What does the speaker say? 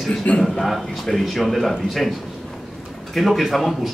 Para la expedición de las licencias. ¿Qué es lo que estamos buscando?